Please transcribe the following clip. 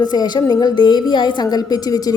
ശേഷം നിങ്ങൾ ദേവിയായി സങ്കല്പിച്ച് വെച്ചിരിക്കുന്ന.